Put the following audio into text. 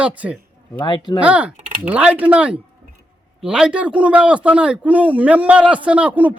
যাচ্ছে। লাইট নাই। হ্যাঁ, লাইট নাই, লাইটের কোনো ব্যবস্থা নাই, কোনো মেম্বার আসছে না, কোনো।